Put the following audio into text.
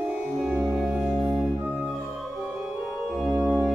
(no speech)